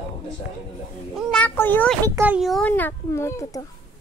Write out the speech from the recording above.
Hindi ako yun, ikaw yun. Ako mo to.